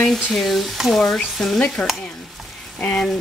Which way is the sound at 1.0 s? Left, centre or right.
Centre.